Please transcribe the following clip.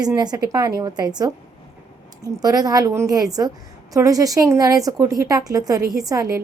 शिजण्यासाठी पाणी ओतायचं, परत हलवून घ्यायचं. थोडंसं शेंगदाण्याचं कूटही टाकलं तरीही चालेल.